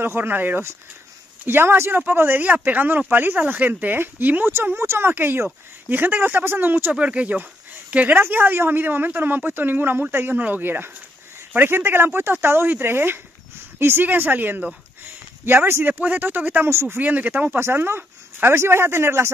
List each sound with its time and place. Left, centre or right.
0.0 s speech: right
17.6 s speech: right